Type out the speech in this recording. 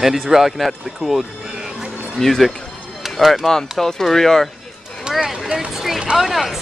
And he's rocking out to the cool music. All right, Mom, tell us where we are. We're at 3rd Street. Oh no,